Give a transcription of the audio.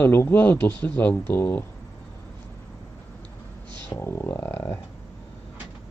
ログアウトしてちゃんと。しょうもない。